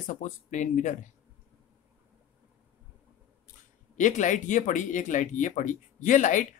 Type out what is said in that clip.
Suppose plane mirror है, एक light ये पड़ी, एक लाइट ये पड़ी, ये लाइट।